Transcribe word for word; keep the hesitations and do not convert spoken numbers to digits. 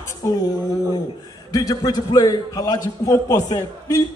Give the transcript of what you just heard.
Oh, D J Pretty Play, Alhaji ó pọ̀ sẹ́ bí.